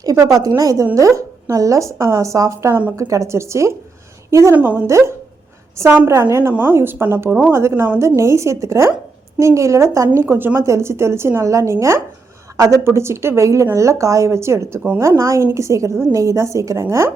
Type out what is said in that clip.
இப்போ பார்த்திங்கன்னா இது வந்து நல்லா சாஃப்டாக நமக்கு கிடச்சிருச்சு. இதை நம்ம வந்து சாம்பிராணியை நம்ம யூஸ் பண்ண போகிறோம். அதுக்கு நான் வந்து நெய் சேர்த்துக்கிறேன். நீங்கள் இல்லைன்னா தண்ணி கொஞ்சமாக தெளித்து தெளித்து நல்லா நீங்கள் அதை பிடிச்சிக்கிட்டு வெயிலில் நல்லா காய வச்சு எடுத்துக்கோங்க. நான் இன்றைக்கி சேர்க்குறது நெய் தான் சேர்க்குறேங்க.